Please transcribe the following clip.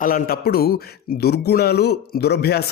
అలాంటప్పుడు దుర్గుణాలు, దురభ్యాసాలు.